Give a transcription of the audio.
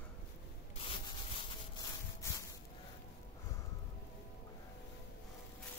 (no speech)